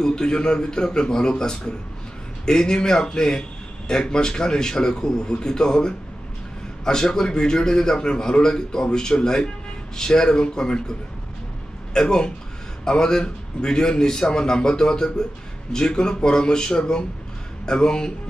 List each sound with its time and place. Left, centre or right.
0.0 s a man's voice: left
11.9 s a man's voice: centre